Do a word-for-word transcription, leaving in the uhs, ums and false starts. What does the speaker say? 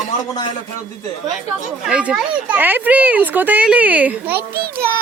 এই যে, এই প্রিন্স, কোথায় এলি?